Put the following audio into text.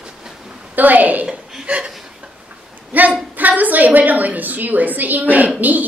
对。那他之所以会认为你虚伪，是因为你。